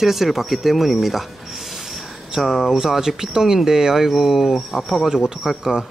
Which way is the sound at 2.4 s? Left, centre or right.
Centre.